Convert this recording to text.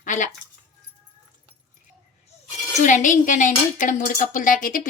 అలా చూడండి. ఇంకా నేను ఇక్కడ 3 కప్పుల దాకా అయితే.